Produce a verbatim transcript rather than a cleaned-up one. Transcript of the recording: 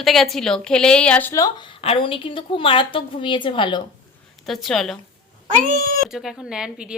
গেছিল, খেলেই আসলো। আর উনি কিন্তু খুব মারাত্মক ঘুমিয়েছে ভালো। তো চলো, চোখ এখন নেন পিডিএ।